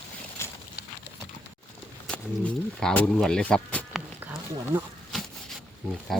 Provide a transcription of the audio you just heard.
ขาอ้วนๆเลยครับ ขาอ้วนเนาะ นี่ขา